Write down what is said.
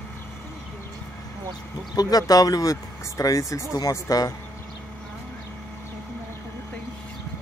Подготавливают к строительству моста.